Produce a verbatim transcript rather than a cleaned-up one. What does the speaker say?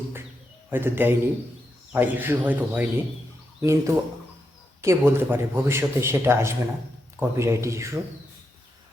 হয়তো দেয়নি বা ইস্যু হয়তো হয়নি, কিন্তু কে বলতে পারে ভবিষ্যতে সেটা আসবে না কপিরাইট ইস্যু।